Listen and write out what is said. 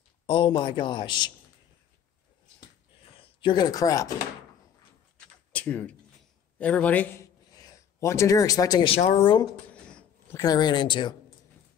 Oh my gosh. You're gonna crap. Dude. Everybody, walked in here expecting a shower room. Look what I ran into.